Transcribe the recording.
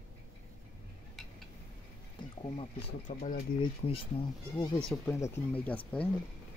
Tem como a pessoa trabalhar direito com isso não. Vou ver se eu prendo aqui no meio das pernas.